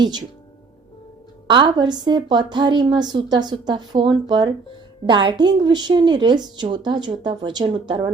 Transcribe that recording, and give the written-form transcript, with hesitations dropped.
બીજું, આ વર્ષે પથારીમાં સૂતા સૂતા ફોન પર ડાયટિંગ વિશેની રીલ્સ જોતા જોતા વજન ઉતારવાનો.